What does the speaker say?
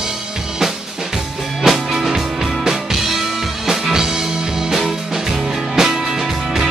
(no speech)